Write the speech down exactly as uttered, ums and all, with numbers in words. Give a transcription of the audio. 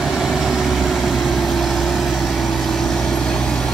(no speech)